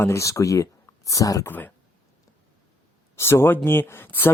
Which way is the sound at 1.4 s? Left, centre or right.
Left.